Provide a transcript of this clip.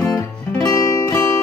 (no speech)